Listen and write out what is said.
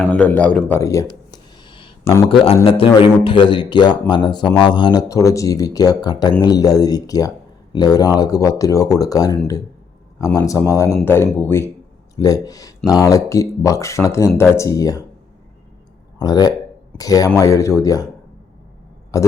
ആണല്ലോ എല്ലാവരും പറയുക. നമുക്ക് അന്നത്തിന് വഴിമുട്ടാതിരിക്കുക, മനസ്സമാധാനത്തോടെ ജീവിക്കുക, കടങ്ങളില്ലാതിരിക്കുക, അല്ലേ? ഒരാൾക്ക് 10 രൂപ കൊടുക്കാനുണ്ട്, ആ മനസ്സമാധാനം എന്തായാലും പോവേ, അല്ലേ? നാളേക്ക് ഭക്ഷണത്തിന് എന്താ ചെയ്യുക? വളരെ ഖേമമായൊരു ചോദ്യമാണ്. അത്.